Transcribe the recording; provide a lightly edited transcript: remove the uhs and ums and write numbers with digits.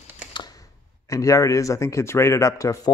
And here it is. I think it's rated up to